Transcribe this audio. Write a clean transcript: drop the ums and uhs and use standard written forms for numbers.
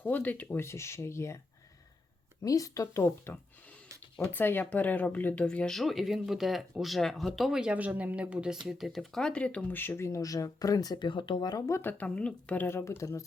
Ходить, ось іще є місто. Тобто, оце я перероблю, дов'яжу, і він буде вже готовий. Я вже ним не буду світити в кадрі, тому що він уже, в принципі, готова робота. Там, ну, переробити, ну,